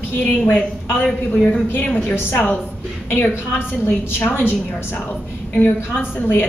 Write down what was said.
Competing with other people, you're competing with yourself, and you're constantly challenging yourself, and you're constantly.